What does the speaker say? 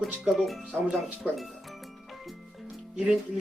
치과도 사무장 치과입니다. 1인.